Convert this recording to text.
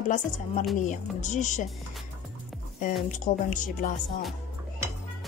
بلاصة تعمر ليا، ما تجيش متقوبه من شي بلاصة.